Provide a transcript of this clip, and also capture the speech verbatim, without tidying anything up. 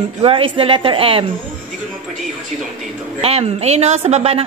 Where is the letter M? Hindi ko naman pwede iwan si Dong dito. M. Ayun o, sa baba ng